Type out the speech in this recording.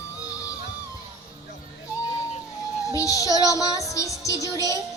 বিশ্বরমা সৃষ্টি জুড়ে।